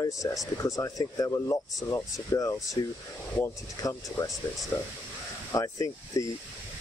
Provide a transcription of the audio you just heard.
Process, because I think there were lots and lots of girls who wanted to come to Westminster. I think the